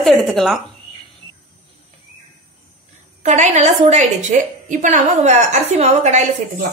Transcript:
எடுத்துக்கலாம். கடாய் நல்லா சூடாயிடுச்சு. இப்போ நாம அரிசி மாவை கடாயில சேர்த்துக்கலாம்.